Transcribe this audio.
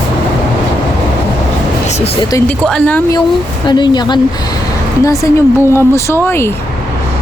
Sus, ito hindi ko alam yung ano niya, nasan yung bunga mo, soy?